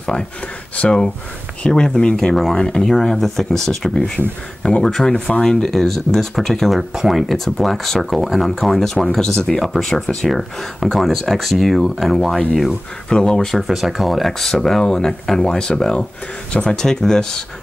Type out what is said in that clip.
So here we have the mean camber line, and here I have the thickness distribution. And what we're trying to find is this particular point. It's a black circle, and I'm calling this one, because this is the upper surface here, I'm calling this XU and YU. For the lower surface, I call it X sub L and Y sub L. So if I take this